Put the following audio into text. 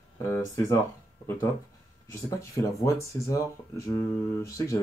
César au top. Je sais pas qui fait la voix de César. Je sais que j'avais.